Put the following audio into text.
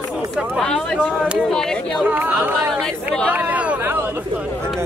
Aula de história aqui é o na escola.